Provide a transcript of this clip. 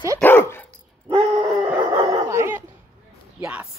Sit. Quiet. Yes.